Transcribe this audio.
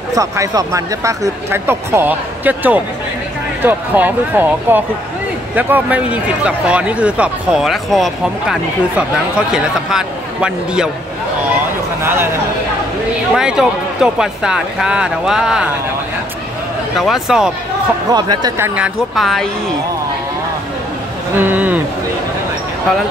สอบใครสอบมันใช่ปะคือฉันตกขอจะจบขอคือขอกอคือ แล้วก็ไม่มีสิทธิ์สอบคอนี่คือสอบขอและคอพร้อมกันคือสอบทั้งข้อเขียนและสัมภาษณ์วันเดียว อ๋ออยู่คณะอะไรนะ ไม่จบประวัติศาสตร์ค่ะแต่ว่าสอบนักจัดการงานทั่วไป พอ